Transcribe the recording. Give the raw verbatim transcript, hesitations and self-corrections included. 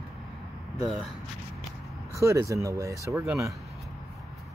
The hood is in the way, so we're gonna